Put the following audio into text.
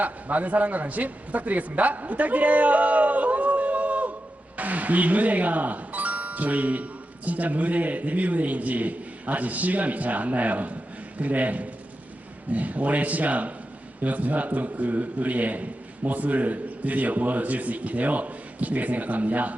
많은 사랑과 관심 부탁드리겠습니다. 부탁드려요. 이 무대가 저희 진짜 무대 데뷔 무대인지 아직 실감이 잘 안 나요. 근데 네, 오랜 시간 연습해왔던 그 우리의 모습을 드디어 보여줄 수 있게 되어 기쁘게 생각합니다.